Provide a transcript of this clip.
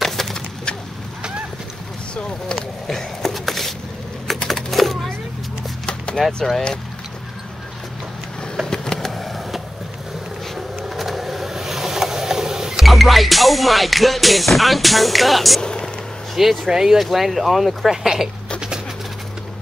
So horrible. That's alright. Alright, oh my goodness, I'm turned up. Shit, Trent, you like landed on the crack.